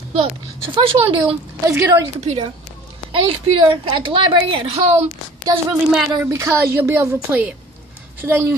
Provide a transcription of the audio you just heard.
Look, so first you want to do is get on your computer. Any computer, at the library, at home, doesn't really matter because you'll be able to play it. So then you